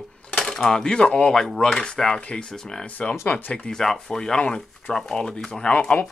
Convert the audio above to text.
These are all like rugged style cases, man. So I'm just going to take these out for you. I don't want to drop all of these on here. I'm gonna